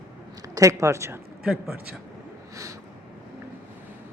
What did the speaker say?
Tek parça. Tek parça.